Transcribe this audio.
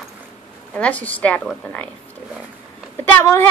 Unless you stab it with a knife through there. But that won't